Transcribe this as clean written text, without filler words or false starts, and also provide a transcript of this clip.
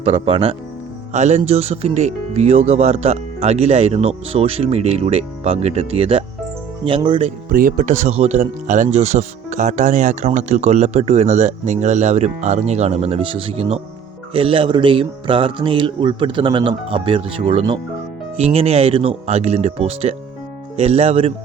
പിറപ്പാണ്. Allen ജോസഫിന്റെ വിയോഗ വാർത്ത അഖിലായിരുന്നു social മീഡിയയിലൂടെ പങ്കിട്ടെത്തിയത്. ഞങ്ങളുടെ പ്രിയപ്പെട്ട സഹോദരൻ അലൻ ജോസഫ് കാട്ടാനയാക്രമണത്തിൽ കൊല്ലപ്പെട്ടു എന്നത് നിങ്ങളെല്ലാവരും അറിഞ്ഞു കാണുമെന്ന് വിശ്വസിക്കുന്നു. എല്ലാവരുടെയും പ്രാർത്ഥനയിൽ ഉൾപ്പെടുത്തണമെന്നും അഭ്യർത്ഥിച്ചുകൊള്ളുന്നു. ഇങ്ങനെയായിരുന്നു അഖിലിന്റെ പോസ്റ്റ്. എല്ലാവരും.